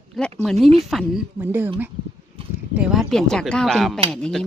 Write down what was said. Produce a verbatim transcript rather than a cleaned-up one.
และเหมือนนิมิตฝันเหมือนเดิมไหม แต่ว่าเปลี่ยนจากเก้าเป็นแปดอย่างนี้